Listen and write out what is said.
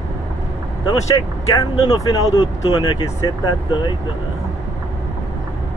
Estamos chegando no final do túnel aqui, você tá doido?